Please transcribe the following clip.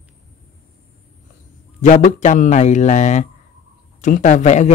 Do bức tranh này là chúng ta vẽ.